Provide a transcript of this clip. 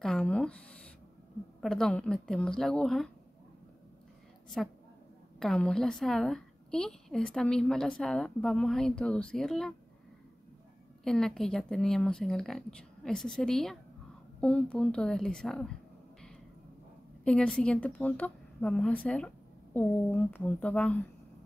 Metemos la aguja, sacamos la lazada y esta misma lazada vamos a introducirla en la que ya teníamos en el gancho. Ese sería un punto deslizado. En el siguiente punto vamos a hacer un punto bajo.